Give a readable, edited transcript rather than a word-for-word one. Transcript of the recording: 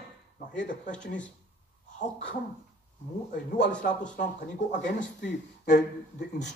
Now here the question is, how come Nuh alayhi salatu wasalam, can he go against the